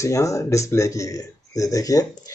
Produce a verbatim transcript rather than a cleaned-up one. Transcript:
यहाँ डिस्प्ले की हुई है, ये देखिए।